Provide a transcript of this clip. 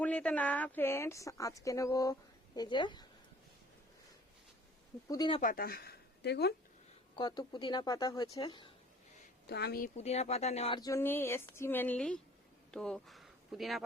ফুল নিতে না ফ্রেন্ডস, আজকে নেব এই যে পুদিনা পাতা। দেখুন কত পুদিনা পাতা হয়েছে। তো আমি পুদিনা পাতা নেওয়ার জন্যই এসছি মেনলি। তো পুদিনা।